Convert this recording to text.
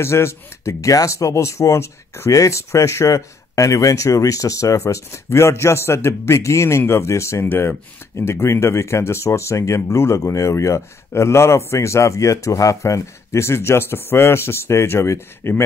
The gas bubbles forms, creates pressure, and eventually reach the surface. We are just at the beginning of this in the Grindavik and the Svartsengi and Blue Lagoon area. A lot of things have yet to happen. This is just the first stage of it.